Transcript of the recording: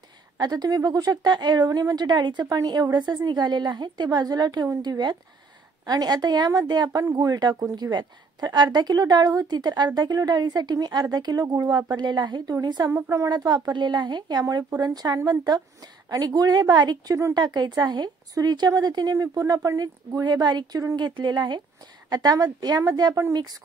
आता तुम्ही बघू शकता येळवणी म्हणजे डाळीचं पाणी एवढंच निघालेलं आहे, ते बाजूला ठेवून देऊयात. आणि आता यामध्ये आपण गूळ टाकून घेऊयात. तर अर्धा किलो डाळ होती तर अर्धा किलो डाळीसाठी मी अर्धा किलो गूळ वापरलेला आहे. दोन्ही समप्रमाणात वापरलेला आहे, यामुळे पुरण छान बनतं. आणि गूळ हे बारीक चिरून टाकायचं आहे. सुरीच्या मदतीने मी पूर्णपणे गूळ हे बारीक चिरून घेतलेला आहे. आता यामध्ये आपण मिक्स